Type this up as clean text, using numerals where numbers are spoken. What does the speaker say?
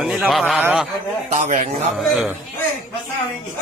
วันนี้เรามา พอ ตาแหวงครับ เออ